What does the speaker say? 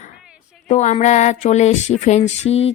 তো আমরা চলে এসেছি ফেন্সি।